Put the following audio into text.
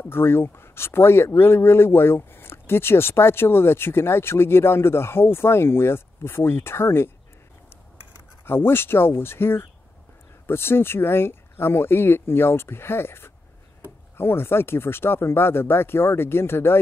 Grill. Spray it really, really well. Get you a spatula that you can actually get under the whole thing with before you turn it. I wish y'all was here, but since you ain't, I'm gonna eat it in y'all's behalf. I want to thank you for stopping by the backyard again today.